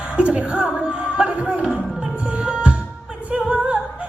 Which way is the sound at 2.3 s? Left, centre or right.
Centre.